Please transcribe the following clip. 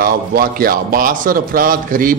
वाक़या। बाअसर अफराद गरीब।